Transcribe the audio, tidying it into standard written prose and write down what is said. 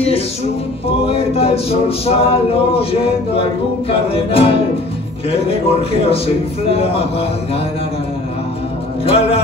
Es un poeta el zorzal oyendo algún cardenal que de gorjeo se inflama.